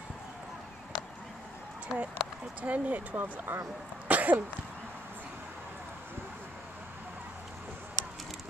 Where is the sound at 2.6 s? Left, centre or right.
Right.